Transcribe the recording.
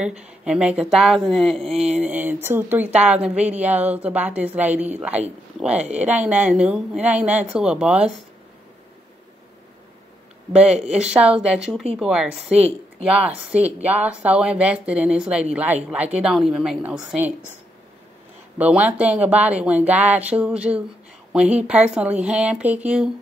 and make 1,000 and 2,000, 3,000 videos about this lady. Like, what? It ain't nothing new. It ain't nothing to a boss. But it shows that you people are sick. Y'all sick. Y'all so invested in this lady life. Like, it don't even make no sense. But one thing about it, when God chooses you, when he personally handpick you,